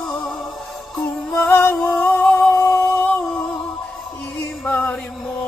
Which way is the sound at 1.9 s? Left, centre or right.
Left.